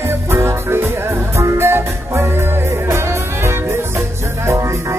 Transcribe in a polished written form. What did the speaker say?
Everywhere. This is your night, baby.